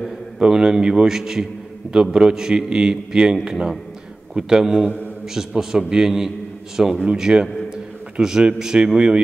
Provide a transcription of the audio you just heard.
pełne miłości, dobroci i piękna. Ku temu przysposobieni są ludzie, którzy przyjmują.